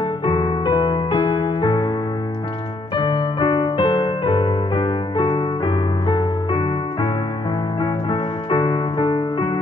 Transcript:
(no speech)